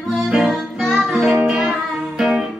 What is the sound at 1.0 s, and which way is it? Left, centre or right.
Music, centre.